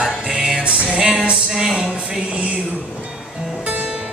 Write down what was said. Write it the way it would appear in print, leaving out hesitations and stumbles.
I dance and sing for you.